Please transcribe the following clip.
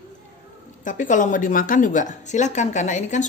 Tapi kalau mau dimakan juga silakan, karena ini kan